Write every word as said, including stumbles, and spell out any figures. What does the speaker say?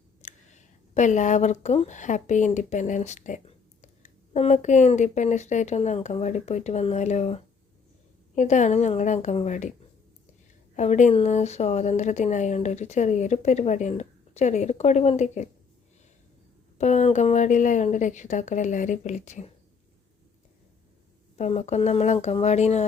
അപ്പോൾ എല്ലാവർക്കും happy independence day. നമുക്ക് ഇൻഡിപെൻഡൻസ് ഡേ ആയിട്ടൊന്ന് അംഗൻവാടി പോയിട്ട് വന്നാലോ? ഇതാണ് ഞങ്ങളുടെ അംഗൻവാടി. അവിടെ ഇന്ന് സ്വാതന്ത്ര്യദിനമായതുകൊണ്ട് ഒരു ചെറിയൊരു പരിപാടിയുണ്ട്, ചെറിയൊരു കൊടി പൊന്തിക്കൽ. അപ്പോൾ അംഗൻവാടിയിലായതുകൊണ്ട് രക്ഷിതാക്കളെല്ലാവരെയും വിളിച്ച്. അപ്പോൾ നമുക്കൊന്ന് നമ്മൾ അംഗൻവാടീനെ.